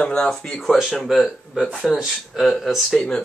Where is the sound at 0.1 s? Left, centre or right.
Centre.